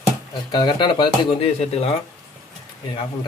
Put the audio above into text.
கரெக்டான பதத்துக்கு வந்து சேர்த்துக்கலாம். ஆஃப்.